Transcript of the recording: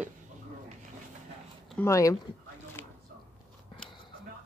My.